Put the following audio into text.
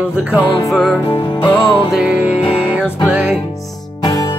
The comfort of this place.